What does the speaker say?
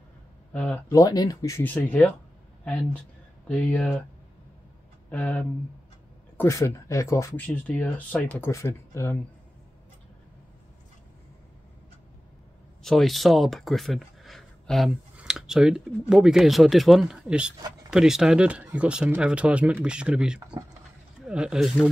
Lightning, which you see here, and the Gripen aircraft, which is the Saab Gripen. Sorry, Saab Gripen. So what we get inside this one is pretty standard. You've got some advertisement, which is going to be as normal.